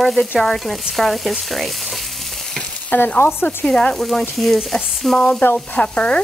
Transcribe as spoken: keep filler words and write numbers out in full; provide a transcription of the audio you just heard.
Or the jarred minced garlic is great. And then also to that, we're going to use a small bell pepper.